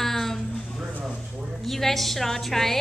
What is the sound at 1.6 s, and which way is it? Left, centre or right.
A woman's voice, centre.